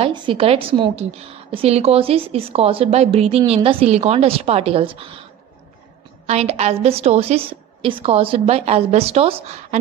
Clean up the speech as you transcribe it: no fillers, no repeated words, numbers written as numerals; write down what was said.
Cigarette smoking. Silicosis is caused by breathing in the silicon dust particles. And asbestosis is caused by asbestos. And